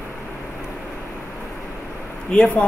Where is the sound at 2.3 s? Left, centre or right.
Centre.